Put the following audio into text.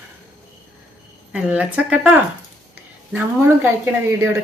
നല്ല ചക്കട്ടോ. നമ്മളും കഴിക്കണ വീഡിയോ.